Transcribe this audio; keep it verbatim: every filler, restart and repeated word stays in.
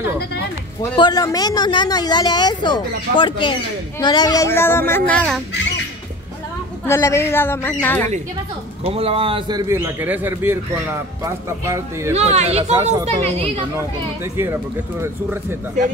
Por lo menos, Nano, ayúdale a eso, porque no le había ayudado a más nada. No le había ayudado a más nada. ¿Qué pasó? ¿Cómo la van a servir? ¿La querés servir con la pasta aparte y después no, ahí la salsa como usted me diga? No, como usted quiera, porque es su receta.